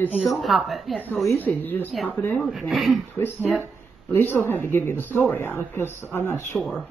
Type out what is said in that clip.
It's you just pop it. Yeah. So easy to just pop it out and twist it. Lisa will have to give you the story on it because I'm not sure.